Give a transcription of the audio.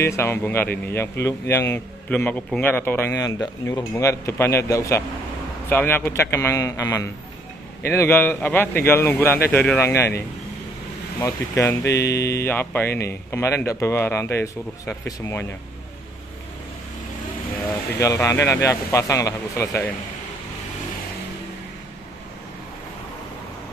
Sama bongkar ini, yang belum aku bongkar atau orangnya ndak nyuruh bongkar, depannya ndak usah. Soalnya aku cek emang aman. Ini tinggal apa? Tinggal nunggu rantai dari orangnya ini. Mau diganti apa ini? Kemarin ndak bawa rantai, suruh servis semuanya. Ya tinggal rantai nanti aku pasang lah, aku selesaiin.